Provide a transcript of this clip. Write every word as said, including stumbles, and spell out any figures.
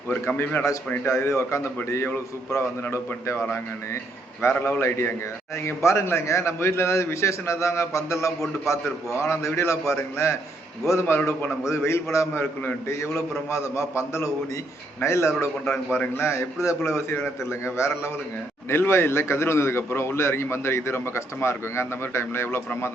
ஒரு கம்பியுமே அட்டாச் பண்ணிட்டு அதிலே உக்காந்தபடி எவ்வளோ சூப்பராக வந்து நடவு பண்ணிட்டே வராங்கன்னு வேற லெவல் ஐடியாங்க. இங்கே பாருங்களேங்க, நம்ம வீட்டில் ஏதாவது விசேஷம்னா தாங்க பந்தல்லாம் போட்டு பார்த்துருப்போம். ஆனால் அந்த வீடியோவில் பாருங்களேன், கோதுமை அறுவடை பண்ணும்போது வெயில் படாமல் இருக்கணும்ன்ட்டு எவ்வளோ பிரமாதமாக பந்தலை ஊனி நெல் அறுவடை பண்ணுறாங்க பாருங்களேன். எப்படி தான் போல யோசிக்கிறாங்கன்னு தெரியலங்க, வேற லெவலுங்க. நெல் வயலில் கதிர் வந்ததுக்கப்புறம் உள்ளே இறங்கி மருந்து அடிக்கிறது ரொம்ப கஷ்டமாக இருக்குங்க. அந்த மாதிரி டைமில் எவ்வளோ பிரமாதம்.